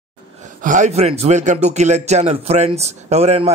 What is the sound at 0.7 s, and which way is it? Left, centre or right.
A man's voice, right.